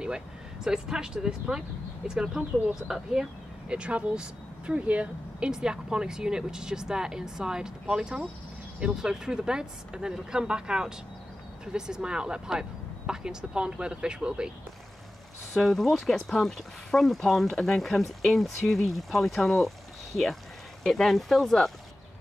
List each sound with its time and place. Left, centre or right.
0.7 s speech: centre
3.6 s speech: right
5.4 s speech: centre
15.5 s speech: centre
20.8 s speech: centre